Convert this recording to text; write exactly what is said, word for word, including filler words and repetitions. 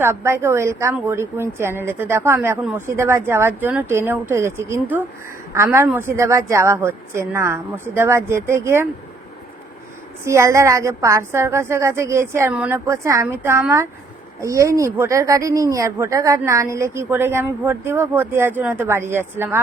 সবাইকে welcome Gauri queen চ্যানেলে। তো দেখো, আমি এখন মুর্শিদাবাদ যাওয়ার জন্য ট্রেনে উঠে গেছি, কিন্তু আমার মুর্শিদাবাদ যাওয়া হচ্ছে না। মুর্শিদাবাদ যেতে গিয়ে শিয়ালদার আগে পার্ক সার্কাসের কাছে গিয়েছি, আর মনে পড়ছে আমি তো আমার ইয়েই নি, ভোটার কার্ডই নিইনি। আর ভোটার কার্ড না নিলে কি করে গিয়ে আমি ভোট দিব? ভোট দেওয়ার জন্য তো বাড়ি যাচ্ছিলাম।